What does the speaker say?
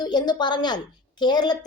എന്ന് പറഞ്ഞാൽ കേരളത്തിൽ.